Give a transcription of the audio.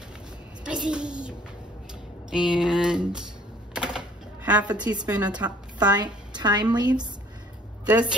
Spicy. And half a teaspoon of thyme leaves. This